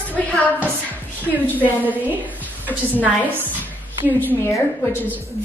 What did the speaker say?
We have this huge vanity, which is nice. Huge mirror, which is